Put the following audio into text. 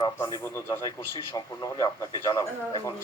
আপনার নিবন্ধন যাচাই করছি, সম্পূর্ণ হলে আপনাকে জানাবো। এখন।